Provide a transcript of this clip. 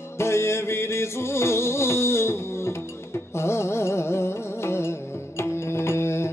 ದಯವಿರಿಸು. ಆ.